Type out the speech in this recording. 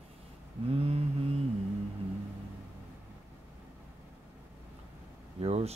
Your